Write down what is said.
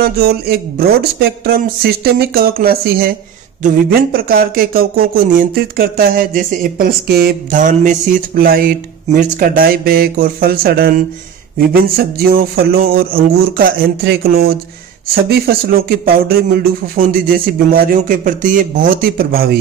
एक broad spectrum systemic कवकनाशी है जो विभिन्न प्रकार के कवकों को नियंत्रित करता है, जैसे एप्पल स्केप, धान में शीथ ब्लाइट, मिर्च का डाईबैक और फल सड़न, विभिन्न सब्जियों, फलों और अंगूर का एंथ्रेक्नोज, सभी फसलों की पाउडरी मिल्ड्यू फफूंदी जैसी बीमारियों के प्रति ये बहुत ही प्रभावी।